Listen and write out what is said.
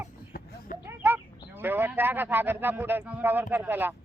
शेवटचा का सागरचा पुढे कव्हर कर त्याला.